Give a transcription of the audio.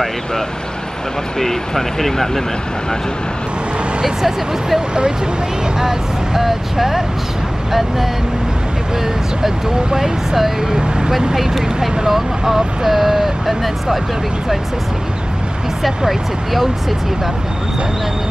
But they must be kind of hitting that limit, I imagine. It says it was built originally as a church and then it was a doorway. So when Hadrian came along after and then started building his own city, he separated the old city of Athens and then the